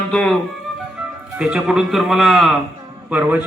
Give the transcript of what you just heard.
तो त्याच्याकडून तर मला परवाची.